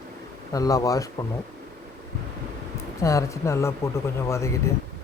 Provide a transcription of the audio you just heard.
நல்லா வாஷ் பண்ணுவோம். அரைச்சிட்டு நல்லா போட்டு கொஞ்சம் வதக்கிட்டு.